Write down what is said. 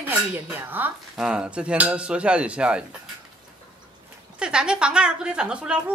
天就阴天啊！嗯，这天他说下就下雨。这咱这房盖不得整个塑料布？